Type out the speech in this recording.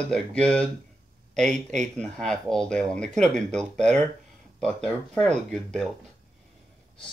They're good. 8, 8.5 all day long. They could have been built better, but they're fairly good built.